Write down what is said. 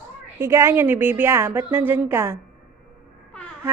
Higaan yan ni baby ah. Ba't nandyan ka?